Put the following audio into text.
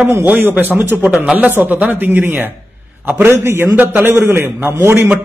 ஓய்வு போய் சமைச்சு போட்ட நல்ல சோத்தை தானே திங்கிறீங்க. அப்புறம் எந்த தலைவர்களையும் நான் மோடி மட்டும்.